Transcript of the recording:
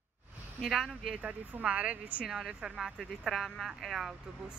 Milano vieta di fumare vicino alle fermate di tram e autobus.